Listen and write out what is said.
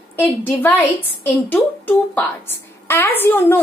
It divides into two parts. As you know,